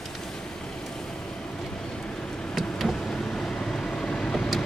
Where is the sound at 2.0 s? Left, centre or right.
Left.